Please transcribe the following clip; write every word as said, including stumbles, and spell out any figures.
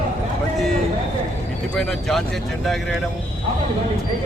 ప్రతి ఇంటిపైన జాతీయ జెండా ఎగరేయడము.